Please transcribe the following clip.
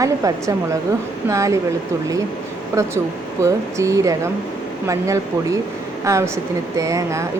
4 പച്ചമുളക്, 4 വെളുത്തുള്ളി, കുറച്ച് ഉപ്പ്, ജീരകം, മഞ്ഞൾപ്പൊടി, ആവശ്യത്തിന് തേങ്ങ.